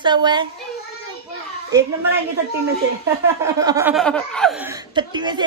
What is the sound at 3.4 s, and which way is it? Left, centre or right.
Speech, centre.